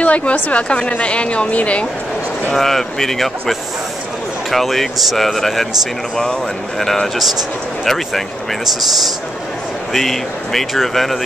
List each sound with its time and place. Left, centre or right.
0.0 s a woman's voice: left
2.5 s speech: centre
6.8 s speech: centre
9.9 s speech: centre